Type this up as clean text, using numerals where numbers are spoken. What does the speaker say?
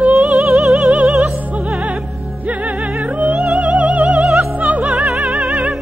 Jerusalem, Jerusalem.